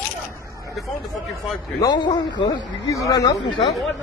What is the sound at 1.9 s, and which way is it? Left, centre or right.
Speech, left.